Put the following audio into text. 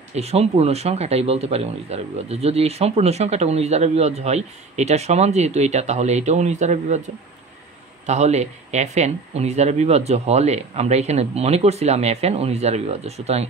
এই সম্পূর্ণ সংখ্যাটাই বলতে পারি 19 দ্বারা বিভাজ্য। যদি এই সম্পূর্ণ সংখ্যাটা 19 দ্বারা বিভাজ্য হয়, এটা সমান যেহেতু এটা, তাহলে এটাও 19 দ্বারা বিভাজ্য। তাহলে এফ এন 19 দ্বারা বিভাজ্য হলে আমরা এখানে মনে করছিলাম এফ এন 19 দ্বারা বিভাজ্য, সুতরাং।